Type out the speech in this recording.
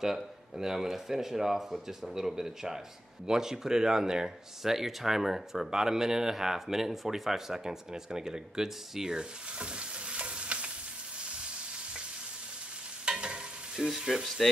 Up, and then I'm going to finish it off with just a little bit of chives. Once you put it on there, set your timer for about a minute and a half, minute and 45 seconds, and it's going to get a good sear. Two strip steak.